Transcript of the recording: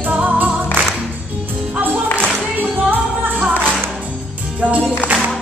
Song. I want to sing with all my heart. God is.